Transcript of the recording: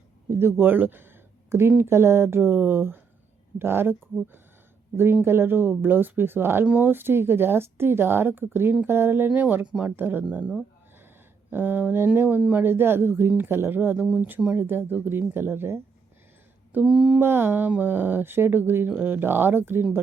ಇದು gold green colour, dark green colour blouse piece. Almost ಈಗ ಜಾಸ್ತಿ ಡಾರ್ಕ್ green ಕಲರಲ್ಲೇ work ಮಾಡ್ತಾ ಇರೋದು ನಾನು. ನೆನ್ನೆ ಒಂದು ಮಾಡಿದ್ದೆ, ಅದು ಗ್ರೀನ್ ಕಲರು. ಅದು ಮುಂಚೆ ಮಾಡಿದ್ದೆ, ಅದು ಗ್ರೀನ್ ಕಲರೇ. ತುಂಬ shade green, dark green.